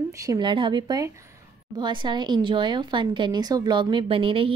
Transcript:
शिमला ढाबे पर बहुत सारा इंजॉय और फ़न करने। सो व्लॉग में बने रहिए।